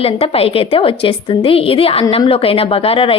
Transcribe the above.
అంతా పైకైతే వచ్చేస్తుంది. ఇది అన్నంలోకైనా బగారా.